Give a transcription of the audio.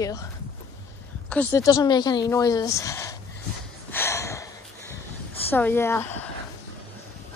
Because it doesn't make any noises. So yeah.